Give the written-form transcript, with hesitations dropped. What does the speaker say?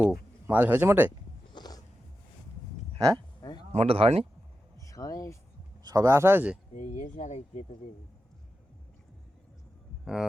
মাছ হয়েছে মোটে? হ্যাঁ, মোটে ধরেনি, সবে আসা হয়েছে। এই এসে আর এই পেতে দেবে।